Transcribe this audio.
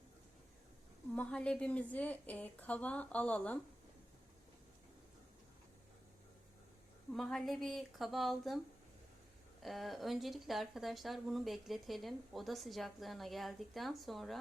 Muhallebimizi kaba alalım. Muhallebi kaba aldım. Öncelikle arkadaşlar bunu bekletelim. Oda sıcaklığına geldikten sonra.